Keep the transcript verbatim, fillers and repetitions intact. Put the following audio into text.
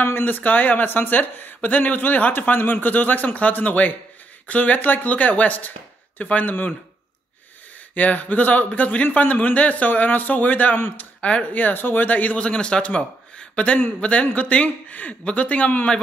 I'm in the sky, I'm at sunset, but then it was really hard to find the moon because there was like some clouds in the way. So we had to like look at west to find the moon. Yeah, because I, because we didn't find the moon there, so and I was so worried that um I yeah so worried that Eid wasn't gonna start tomorrow. But then but then good thing, but good thing I'm my.